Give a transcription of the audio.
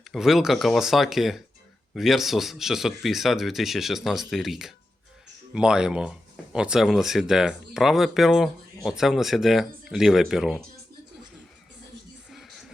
Вилка Kawasaki Versys 650 2016 рік. Маємо. Оце в нас іде праве перо, оце в нас іде ліве перо.